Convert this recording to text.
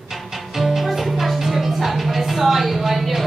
First impressions can be tough. When I saw you, I knew.